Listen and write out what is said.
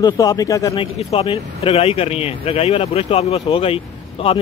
दोस्तों आपने क्या करना है कि इसको आपने रगड़ाई करनी है। रगड़ाई वाला ब्रश तो आपके पास होगा ही, तो आपने।